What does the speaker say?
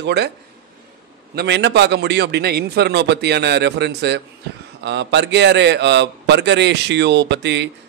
கூட நம்ம என்ன பார்க்க முடியும் அப்படின்னா இன்ஃபர்னோ பற்றியான ரெஃபரன்ஸு, பர்கரேஷியோ பற்றி.